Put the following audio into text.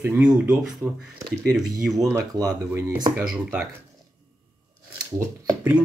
Неудобство теперь в его накладывании, скажем так. Вот, в принципе.